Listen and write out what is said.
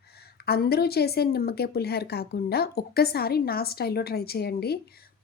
అందరూ చేసే నిమ్మకాయ పులిహోర కాకుండా ఒక్కసారి నా స్టైల్లో ట్రై చేయండి.